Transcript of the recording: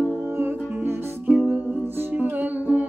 Darkness, give us your light.